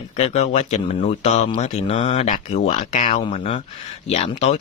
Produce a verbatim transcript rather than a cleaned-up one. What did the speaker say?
Cái, cái quá trình mình nuôi tôm á, thì nó đạt hiệu quả cao mà nó giảm tối.